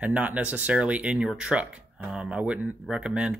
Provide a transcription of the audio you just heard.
and not necessarily in your truck. I wouldn't recommend